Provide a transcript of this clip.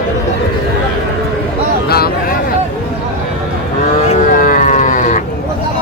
দাম।